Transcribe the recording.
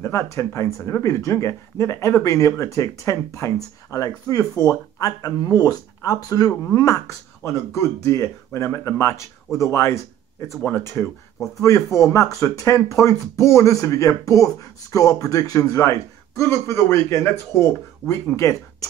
Never had 10 pints. I've never been a drinker. Never ever been able to take 10 pints. I like 3 or 4 at the most, absolute max on a good day when I'm at the match. Otherwise, it's 1 or 2. For 3 or 4 max, so 10 points bonus if you get both score predictions right. Good luck for the weekend. Let's hope we can get